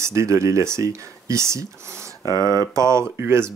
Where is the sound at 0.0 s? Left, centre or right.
Right.